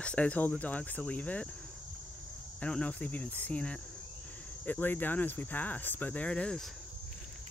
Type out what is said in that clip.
I told the dogs to leave it. I don't know if they've even seen it. It laid down as we passed, but there it is.